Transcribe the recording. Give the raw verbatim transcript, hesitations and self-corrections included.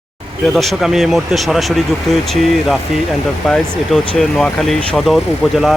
প্রিয় দর্শক, আমি এই মুহূর্তে সরাসরি যুক্ত হয়েছি রাফি এন্টারপ্রাইজ। এটা হচ্ছে নোয়াখালী সদর উপজেলা।